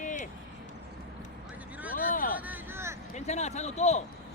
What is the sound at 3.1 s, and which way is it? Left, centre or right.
Speech, left.